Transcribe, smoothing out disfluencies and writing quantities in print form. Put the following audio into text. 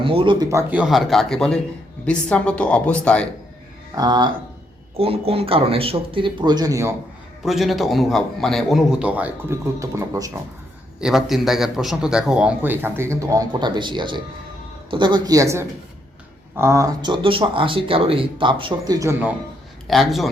মৌল বিপাকীয় হার কাকে বলে? বিশ্রামরত অবস্থায় কোন কোন কারণে শক্তির প্রয়োজনীয়তা অনুভব মানে অনুভূত হয়? খুবই গুরুত্বপূর্ণ প্রশ্ন। এবার তিন দাগের প্রশ্ন। তো দেখো অঙ্ক, এখান থেকে কিন্তু অঙ্কটা বেশি আসে। তো দেখো কি আছে, 1480 ক্যালোরি তাপশক্তির জন্য একজন।